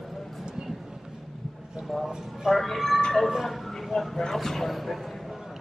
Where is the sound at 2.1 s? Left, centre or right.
Centre.